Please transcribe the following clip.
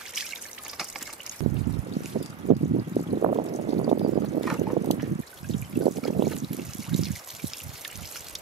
(no speech)